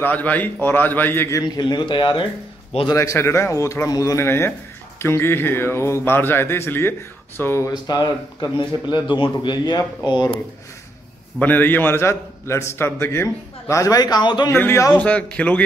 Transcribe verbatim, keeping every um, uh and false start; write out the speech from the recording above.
राज भाई, और राज भाई ये गेम खेलने को तैयार हैं, बहुत ज़्यादा एक्साइटेड हैं। वो थोड़ा मुँह धोने गए हैं क्योंकि वो बाहर जाए थे इसलिए। सो स्टार्ट करने से पहले दो मिनट रुक जाइए आप और बने रहिए हमारे साथ। Let's start the game. राज भाई कहाँ हो तुम, जल्दी आओ। दूसरा खेलोगे।